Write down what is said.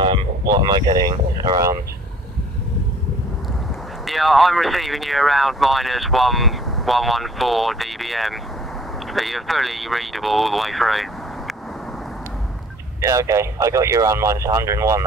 What am I getting around? Yeah, I'm receiving you around minus 114 dBm, but you're fully readable all the way through. Yeah, okay. I got you around minus 101.